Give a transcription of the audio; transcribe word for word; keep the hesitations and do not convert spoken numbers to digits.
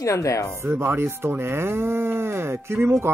きなんだよ。スバリストね。君もか。